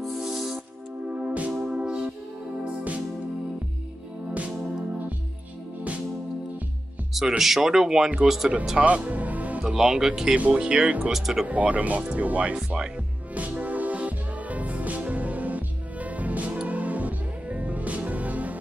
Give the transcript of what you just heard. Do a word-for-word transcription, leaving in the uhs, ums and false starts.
So the shorter one goes to the top, the longer cable here goes to the bottom of your Wi-Fi.